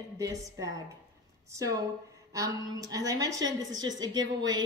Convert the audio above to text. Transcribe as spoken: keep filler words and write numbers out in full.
This bag. So um, as I mentioned, this is just a giveaway.